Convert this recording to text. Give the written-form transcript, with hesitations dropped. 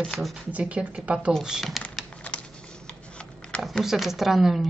Вот этикетки потолще. Так, ну с этой стороны у нее.